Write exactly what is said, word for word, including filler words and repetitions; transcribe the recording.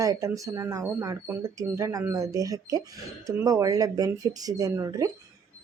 ಐಟಮ್ಸನ್ನು ನಾವು ಮಾಡಿಕೊಂಡು ತಿಂದರೆ ನಮ್ಮ ದೇಹಕ್ಕೆ ತುಂಬ ಒಳ್ಳೆ ಬೆನಿಫಿಟ್ಸ್ ಇದೆ ನೋಡಿರಿ.